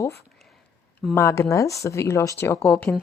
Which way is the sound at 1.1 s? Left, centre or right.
Left.